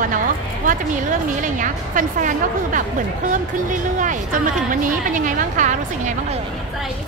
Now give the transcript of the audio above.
เนาะว่าจะมีเรื่องนี้อะไรเงี้ยแฟนๆก็คือแบบเหมือนเพิ่มขึ้นเรื่อยๆ จนมาถึงวันนี้เป็นยังไงบ้างคะรู้สึกยังไงบ้างเอ่ย ใจ